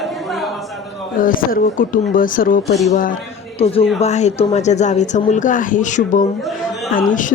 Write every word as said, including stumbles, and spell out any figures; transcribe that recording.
अ, सर्व कुटुंब, सर्व परिवार. तो जो उभा आहे तो माझ्या जावेचा मुलगा आहे शुभम आणि.